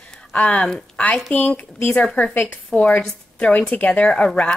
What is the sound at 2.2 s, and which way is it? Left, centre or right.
A woman's voice, left.